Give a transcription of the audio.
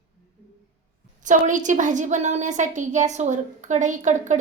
चवळीची भाजी बनवण्यासाठी गॅसवर कढई कडकडीत.